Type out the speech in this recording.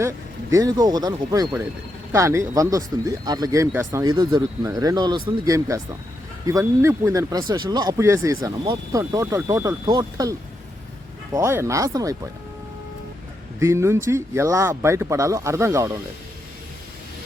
దేనికో ఒకదానికి ఉపయోగపడేది. కానీ 100 వస్తుంది, అట్లా గేమ్కి వేస్తాం, ఏదో జరుగుతుంది. 200 వస్తుంది, గేమ్కి వేస్తాం. ఇవన్నీ పోయిందని ఫ్రస్ట్రేషన్లో అప్పు చేసేసాను. మొత్తం total total total పోయా, నాశనం అయిపోయా. దీని నుంచి ఎలా బయటపడాలో అర్థం కావడం లేదు.